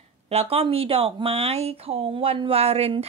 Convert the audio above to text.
แล้วก็มีดอกไม้ของวันวาเลนไ